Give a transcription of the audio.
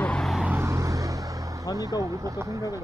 다니가 올 것도 생각을.